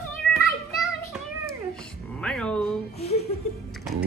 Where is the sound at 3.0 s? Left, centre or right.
Centre.